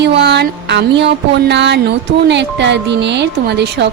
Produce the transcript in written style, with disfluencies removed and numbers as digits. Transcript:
আমি অপর্ণা, নতুন একটা দিনের তোমাদের।